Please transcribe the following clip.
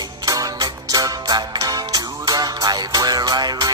Take your nectar back to the hive where I.